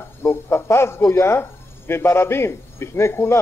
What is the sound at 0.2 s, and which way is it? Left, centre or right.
A man's voice, left.